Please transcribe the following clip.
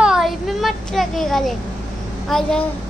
मी मस्त निघाले माझं.